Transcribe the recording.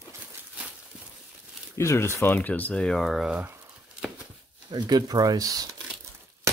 These are just fun because they're a good price.